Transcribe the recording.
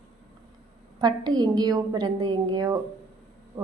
பட்டு எங்கேயோ பிறந்து எங்கேயோ.